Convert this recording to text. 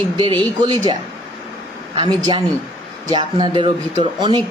এই কলিজা। আমি জানি যে আপনাদেরও ভিতর অনেক।